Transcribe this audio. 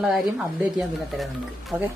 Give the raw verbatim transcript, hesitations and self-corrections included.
കാര്യം അപ്ഡേറ്റ് ചെയ്യാൻ പിന്നെ തരാം നിങ്ങൾക്ക്. ഓക്കെ.